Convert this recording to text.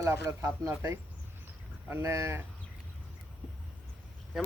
આપણે સ્થાપના થઈ અને.